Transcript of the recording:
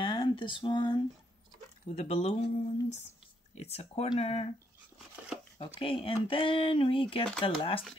And this one with the balloons, it's a corner. Okay, and then we get the last